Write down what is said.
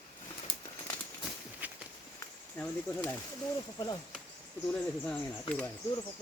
Naman di ko sa line. Duro pa pala. Putulan na sa sangin na, duro ay. Duro pa.